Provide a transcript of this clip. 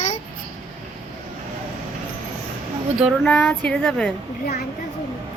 ও ধরো না, ছিঁড়ে যাবে। ঘ্রাণটা।